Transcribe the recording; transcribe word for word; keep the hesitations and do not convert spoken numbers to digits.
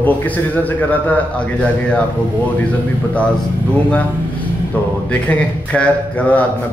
वो किस रीज़न से कर रहा था, आगे जाके आपको वो रीज़न भी बता दूंगा, तो देखेंगे। खैर कल रात मैं।